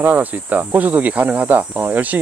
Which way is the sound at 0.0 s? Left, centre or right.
Right.